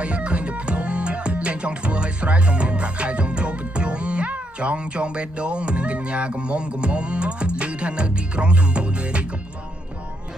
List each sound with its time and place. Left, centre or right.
0.0 s music: right